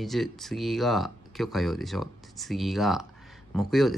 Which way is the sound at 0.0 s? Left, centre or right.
Centre.